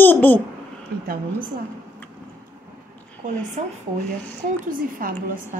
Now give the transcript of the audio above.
Cubo. Então vamos lá. Coleção Folha, Contos e Fábulas para.